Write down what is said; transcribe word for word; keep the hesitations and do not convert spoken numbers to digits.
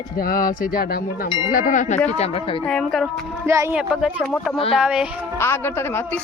જા છે જાડા મોટા લે ભગવાન ખીચામાં રખાવી દે. એમ કરો, જા અહીંયા પગથિયા મોટા મોટા આવે. આગળ તો તેમાં.